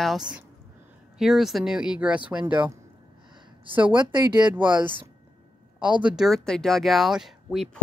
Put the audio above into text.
House. Here is the new egress window. So what they did was all the dirt they dug out, we